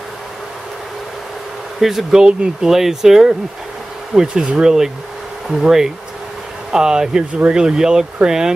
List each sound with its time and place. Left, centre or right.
1.8 s speech: centre; by 7.6 s right
7.6 s speech: centre